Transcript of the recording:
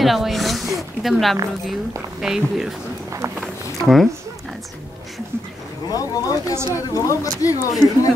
रमाइलो, एकदम राम्रो view, very beautiful. हजुर।